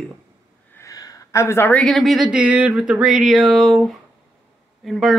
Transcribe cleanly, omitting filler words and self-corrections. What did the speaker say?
I was already going to be the dude with the radio in Bar.